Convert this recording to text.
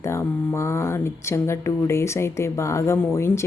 అమ్మా నిజంగా 2 డేస్ అయితే బాగా మోయించే.